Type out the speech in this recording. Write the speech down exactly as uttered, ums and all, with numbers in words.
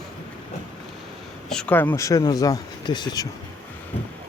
Шукаю машину за тисячу.